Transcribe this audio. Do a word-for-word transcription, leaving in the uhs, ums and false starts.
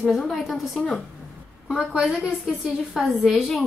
Mas não dói tanto assim, não. Uma coisa que eu esqueci de fazer, gente,